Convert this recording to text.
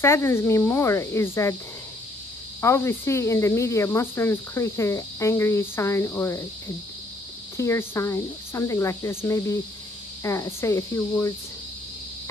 Saddens me more is that all we see in the media, Muslims click an angry sign or a tear sign, something like this, maybe say a few words.